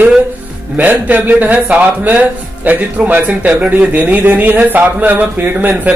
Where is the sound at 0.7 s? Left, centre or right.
Right.